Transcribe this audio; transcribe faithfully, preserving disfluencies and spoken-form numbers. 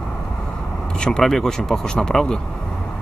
Причем пробег очень похож на правду.